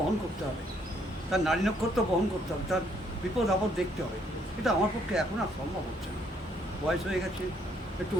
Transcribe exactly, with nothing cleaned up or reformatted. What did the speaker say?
বহন করতে হবে, তার নারী নক্ষত্র বহন করতে হবে, তার বিপদ আপদ দেখতে হবে। এটা আমার পক্ষে এখন আর সম্ভব হচ্ছে না, বয়স হয়ে গেছে একটু।